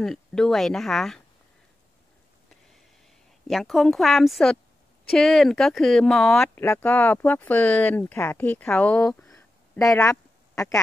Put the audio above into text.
ด้วยนะคะ ยังคงความสดชื่นก็คือมอสแล้วก็พวกเฟิร์นค่ะที่เขา ได้รับอากาศ